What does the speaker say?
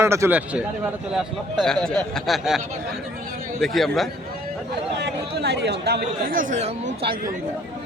চলে আসছে। চলে আসলো। আচ্ছা। দেখি আমরা। ঠিক আছে।